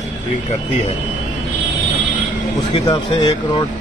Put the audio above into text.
Deal करती है, उसकी तरफ से 1 करोड़।